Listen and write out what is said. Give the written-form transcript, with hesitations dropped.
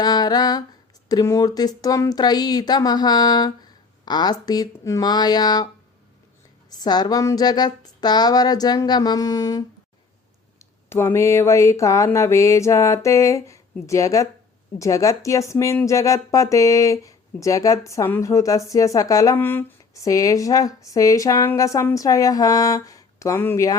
త్రిమూర్తిస్త్వం త్రయీతమః. ఆస్తి మాయా సర్వం జగత్స్థావరజంగమం. త్వమేవైకార్ణవే జాతే జగత్యస్మిన్ జగత్పతే జగత్సంహృతస్య సకలం శేషాంగ సంశ్రయః. త్వం.